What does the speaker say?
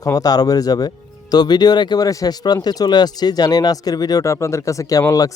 ক্ষমতা আরও বেড়ে যাবে। তো ভিডিওর একেবারে শেষ প্রান্তে চলে আসছি। জানি না আজকের ভিডিওটা আপনাদের কাছে কেমন লাগছে।